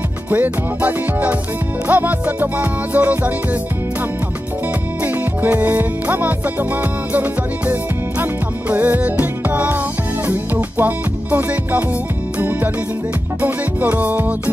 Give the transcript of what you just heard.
Kwena malita Amasa tama zoro zarite am am tikwe amasa tama zoro zarite am am re tika Tunukwa konze kahu tutalizinde konze koro.